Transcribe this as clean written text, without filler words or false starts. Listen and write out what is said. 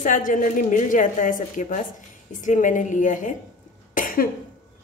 साथ जनरली मिल जाता है सबके पास, इसलिए मैंने लिया है।